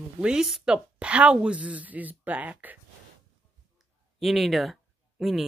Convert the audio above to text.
At least the powers is back. We need.